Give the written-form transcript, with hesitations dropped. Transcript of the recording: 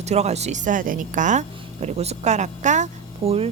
들어갈 수 있어야 되니까. 그리고 숟가락과 볼.